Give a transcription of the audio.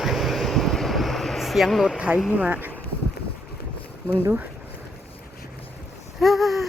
เสียงรถไถหิมะ มึงดู